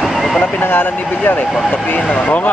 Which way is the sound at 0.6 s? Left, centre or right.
Left.